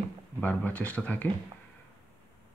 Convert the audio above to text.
বারবার চেষ্টা থাকে।